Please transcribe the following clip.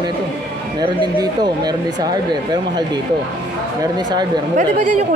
Ito. Meron din dito, meron din sa hardware, pero mahal dito. Meron din sa hardware, mura. Pwede ba dyan yung